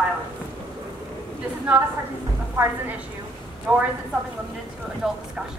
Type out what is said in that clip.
Violence. This is not a partisan issue, nor is it something limited to adult discussion.